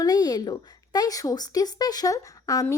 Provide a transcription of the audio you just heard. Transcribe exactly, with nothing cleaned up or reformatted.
এলো, তাই ষষ্ঠী স্পেশাল আমি।